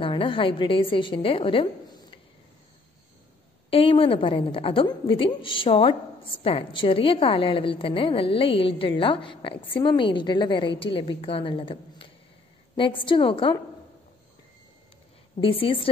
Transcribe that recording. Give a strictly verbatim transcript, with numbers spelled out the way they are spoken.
ഹൈബ്രിഡൈസേഷന്റെ ഒരു എയിം എന്ന് പറയുന്നത്. അതും within short span, ചെറിയ കാലയളവിൽ തന്നെ നല്ല ഈൽഡുള്ള, മാക്സിമം ഈൽഡുള്ള വെറൈറ്റി ലഭിക്കുക എന്നുള്ളത്. നെക്സ്റ്റ് നോക്കാം, ഡിസീസ്.